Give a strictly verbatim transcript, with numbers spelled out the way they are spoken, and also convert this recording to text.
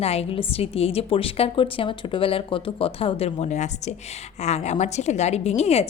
না, এগুলো স্মৃতি। এই যে পরিষ্কার করছি, আমার ছোটোবেলার কত কথা ওদের মনে আসছে। আর আমার ছেলে গাড়ি ভেঙে গেছে।